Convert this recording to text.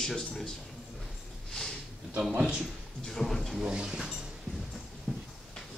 6 месяцев. Это мальчик? Два мальчика. Два мальчика.